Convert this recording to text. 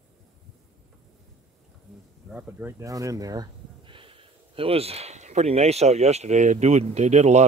Drop it right down in there. It was pretty nice out yesterday. They did a lot